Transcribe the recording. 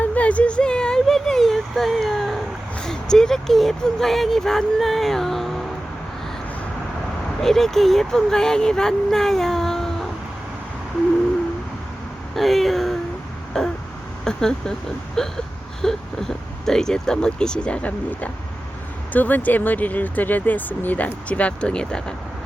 봐주세요. 얼마나 예뻐요. 저 이렇게 예쁜 고양이 봤나요? 이렇게 예쁜 고양이 봤나요? 아유. 또 이제 또 먹기 시작합니다. 두 번째 머리를 들여댔습니다. 집 앞통에다가.